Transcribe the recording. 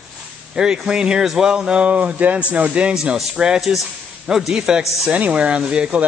Very clean here as well. No dents, no dings, no scratches, no defects anywhere on the vehicle.